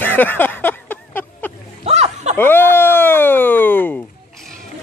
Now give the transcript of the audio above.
Oh!